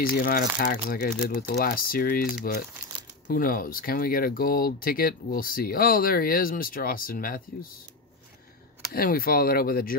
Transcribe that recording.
Amount of packs like I did with the last series, but who knows? Can we get a gold ticket? We'll see. Oh, there he is, Mr. Auston Matthews. And we follow that up with a